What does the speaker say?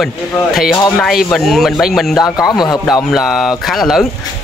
Thì hôm nay bên mình đang có một hợp đồng là khá là lớn.